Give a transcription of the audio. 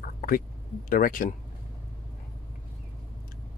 Creek direction.